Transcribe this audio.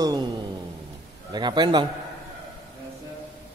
Lagi ngapain, Bang?